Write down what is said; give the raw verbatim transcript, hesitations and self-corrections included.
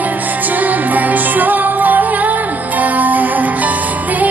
只能说我认了。你。